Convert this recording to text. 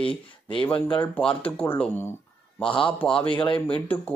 தெய்வங்கள் பார்த்து கொள்ளும். மகா பாவிகளை மீட்டுக்.